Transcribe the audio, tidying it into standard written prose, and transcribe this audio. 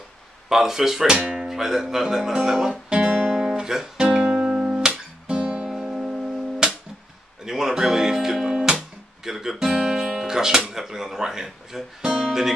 Bar the first fret, play that note, that note, and that one. Okay. And you want to really get a good percussion happening on the right hand, okay? Then you